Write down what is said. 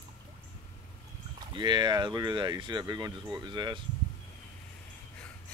Yeah, look at that. You see that big one just whooped his ass?